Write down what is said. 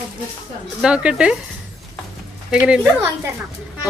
നോക്കട്ടെ എങ്ങനെയുണ്ട്.